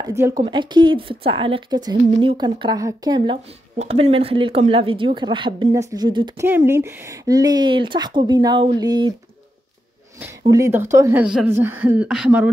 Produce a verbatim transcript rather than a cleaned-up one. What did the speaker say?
ديالكم أكيد في التعاليق كتهمني وكنقراها كاملة. وقبل ما نخلي لكم la vidéo كنرحب بالناس الجدد كاملين اللي التحقوا بنا واللي واللي ضغطوا على الجرس الأحمر.